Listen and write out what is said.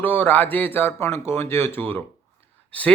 રાજે ચર્પણ કોંજ્યો ચૂરો.